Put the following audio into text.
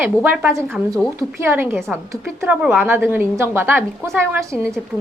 모발 빠짐 감소, 두피 열행 개선, 두피 트러블 완화 등을 인정받아 믿고 사용할 수 있는 제품.